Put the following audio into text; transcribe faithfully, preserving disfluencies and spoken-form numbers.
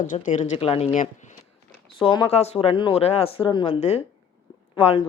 கொஞ்சம் தெரிஞ்சுக்கலாம் நீங்கள். சோமகாசுரன் ஒரு அசுரன் வந்து வாழ்ந்து.